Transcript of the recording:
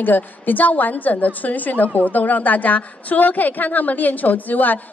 一个比较完整的春训的活动，让大家除了可以看他们练球之外，